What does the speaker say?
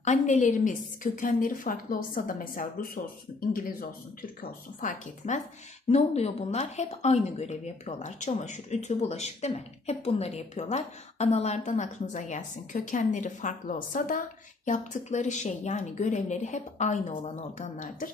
Annelerimiz kökenleri farklı olsa da mesela Rus olsun, İngiliz olsun, Türk olsun fark etmez. Ne oluyor bunlar? Hep aynı görevi yapıyorlar. Çamaşır, ütü, bulaşık değil mi? Hep bunları yapıyorlar. Analardan aklınıza gelsin. Kökenleri farklı olsa da yaptıkları şey yani görevleri hep aynı olan organlardır.